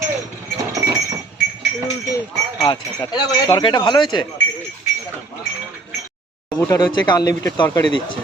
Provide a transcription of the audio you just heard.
রুটি। আচ্ছা আচ্ছা, তরকারিটা ভালো হয়েছে? বাবুটার হচ্ছে আনলিমিটেড তরকারি দিচ্ছে।